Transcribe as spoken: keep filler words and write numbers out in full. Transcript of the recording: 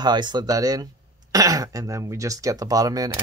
How I slid that in, and then we just get the bottom in.